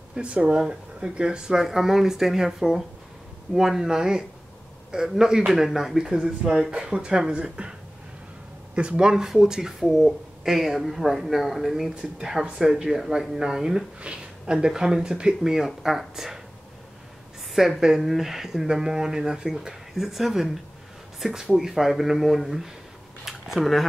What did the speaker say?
It's alright, I guess. Like, I'm only staying here for one night. Not even a night, because it's like, what time is it? It's 1:44 a.m. right now, and I need to have surgery at like 9, and they're coming to pick me up at 7 in the morning, I think. Is it 7? 6:45 in the morning. So I'm gonna